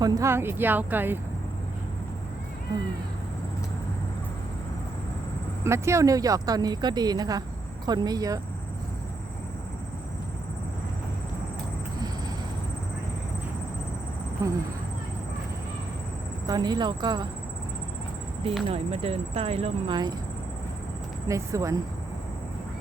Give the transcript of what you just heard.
หนทางอีกยาวไกล มาเที่ยวนิวยอร์กตอนนี้ก็ดีนะคะ คนไม่เยอะ ตอนนี้เราก็ ดีหน่อยมาเดินใต้ร่มไม้ ในสวน